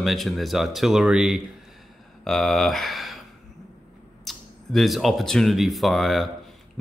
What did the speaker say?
Mentioned, there's artillery, there's opportunity fire.